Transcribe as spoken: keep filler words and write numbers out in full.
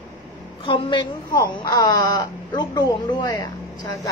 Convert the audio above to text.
คอมเมนต์ของเอ่อลูกดวงด้วยอ่ะ